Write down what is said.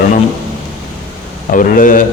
കാരണം അവരുടെ